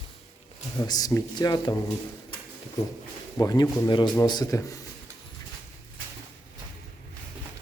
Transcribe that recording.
Сміття, там таку багнюку не розносити.